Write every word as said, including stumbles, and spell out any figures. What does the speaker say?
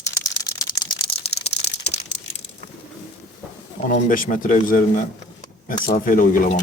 on on beş metre üzerinde mesafeyle uygulamam.